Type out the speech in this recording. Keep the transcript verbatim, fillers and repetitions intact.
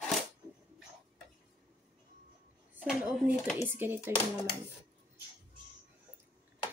Sa loob nito is ganito yung laman.